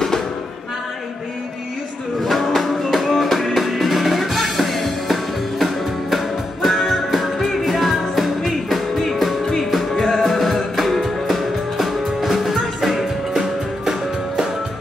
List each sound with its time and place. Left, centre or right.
2.2 s music: centre
11.2 s music: centre
13.3 s music: centre